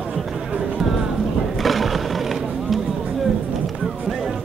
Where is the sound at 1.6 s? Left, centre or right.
Centre.